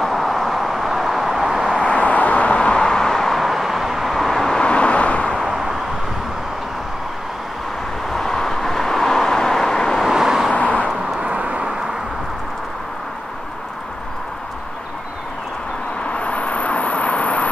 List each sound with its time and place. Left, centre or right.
0.0 s vehicle: centre
1.8 s a sound: left; by 3.3 s centre
3.3 s vehicle: centre
4.6 s vehicle: left
5.4 s vehicle: centre
8.1 s vehicle: centre
10.0 s vehicle: centre
10.5 s vehicle: left
11.3 s vehicle: right
16.1 s vehicle: left